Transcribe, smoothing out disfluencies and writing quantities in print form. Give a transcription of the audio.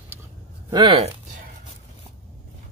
Alright.